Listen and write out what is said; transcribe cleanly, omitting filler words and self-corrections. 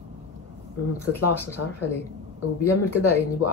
ما بتطلعش، مش عارفه ليه، وبيعمل كده يعني بقع.